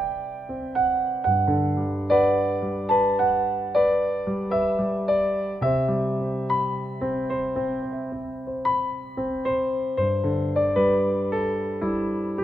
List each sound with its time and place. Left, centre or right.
0.8 s music: right
1.3 s music: centre
9.5 s music: centre